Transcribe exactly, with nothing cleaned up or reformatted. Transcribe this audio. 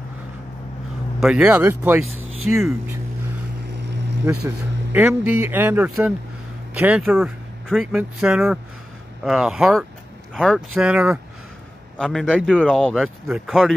But yeah, this place is huge. This is M D Anderson Cancer Treatment Center, uh, Heart, Heart Center. I mean, they do it all. That's the cardio.